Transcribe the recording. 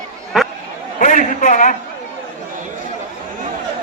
கோயில் சுத்துவாங்க.